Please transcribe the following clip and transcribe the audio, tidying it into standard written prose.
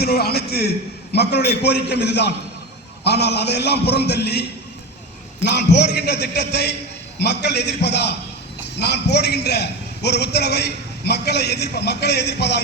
அனைத்து மக்களுடைய கோரிக்கை இதுதான். ஆனால் அதையெல்லாம் புறம் தள்ளி நான் போடுகின்ற திட்டத்தை மக்கள் எதிர்ப்பதா, நான் போடுகின்ற ஒரு உத்தரவை மக்களை எதிர்ப்பதா?